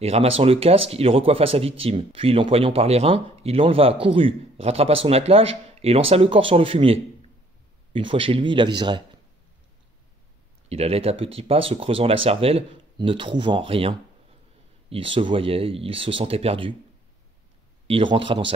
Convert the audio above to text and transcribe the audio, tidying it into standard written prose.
Et ramassant le casque, il recoiffa sa victime, puis l'empoignant par les reins, il l'enleva, courut, rattrapa son attelage et lança le corps sur le fumier. Une fois chez lui, il aviserait. Il allait à petits pas, se creusant la cervelle, ne trouvant rien. Il se voyait, il se sentait perdu. Il rentra dans sa